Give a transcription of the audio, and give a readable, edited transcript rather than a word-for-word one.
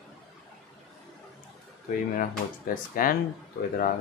तो ये मेरा हो चुका है स्कैन। तो इधर आ।